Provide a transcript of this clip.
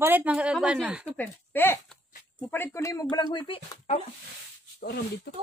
Palit mga kagwan na. Super. Pe. Mupalit ko nimo balanghoy, pe. Aw. Tuorom dito.